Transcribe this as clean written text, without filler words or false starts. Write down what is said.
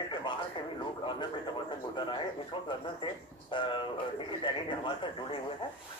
के बाहर से भी लोग अर्नब के समर्थन में उतर आए। इस वक्त लंदन से डीके त्यागी जी हमारे साथ जुड़े हुए हैं।